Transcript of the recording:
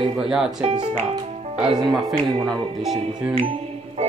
But y'all check this out. I was in my feelings when I wrote this shit, you feel me?